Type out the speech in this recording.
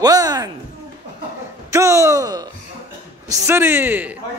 One, two, three.